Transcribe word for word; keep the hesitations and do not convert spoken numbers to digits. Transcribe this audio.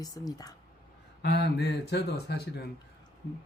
있습니다. 아, 네. 저도 사실은.